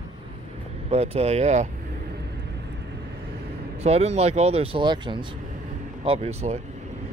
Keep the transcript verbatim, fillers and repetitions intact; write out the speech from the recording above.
But uh, yeah. So I didn't like all their selections, obviously.